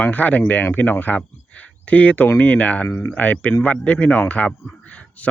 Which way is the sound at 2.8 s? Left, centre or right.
Left.